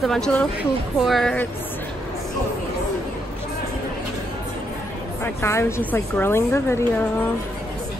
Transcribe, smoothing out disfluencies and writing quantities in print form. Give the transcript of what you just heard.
A bunch of little food courts. That guy was just like grilling the video.